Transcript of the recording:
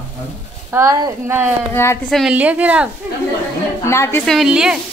और नाती से मिल लिए फिर आप? नाती से मिल लिए?